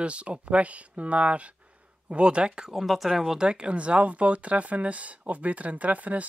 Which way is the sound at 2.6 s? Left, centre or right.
Centre.